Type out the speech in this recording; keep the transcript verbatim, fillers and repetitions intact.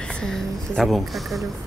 Sim, Tá bom.